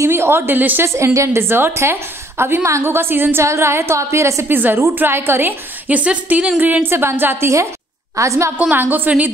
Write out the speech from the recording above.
और delicious Indian dessert है। अभी मैंगो का सीजन चल रहा है तो आप ये रेसिपी जरूर ट्राई करें। ये सिर्फ 3 इंग्रेडिएंट से बन जाती है। आज मैं आपको मैंगो फिरनी